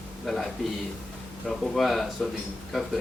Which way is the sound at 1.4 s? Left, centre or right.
Centre.